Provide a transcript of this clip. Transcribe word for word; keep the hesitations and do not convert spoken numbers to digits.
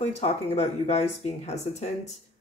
Talking about you guys being hesitant.